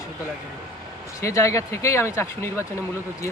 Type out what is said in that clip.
বিশ্ববিদ্যালয়ের জন্য। সে জায়গা থেকেই আমি চাকসু নির্বাচনে মূলত।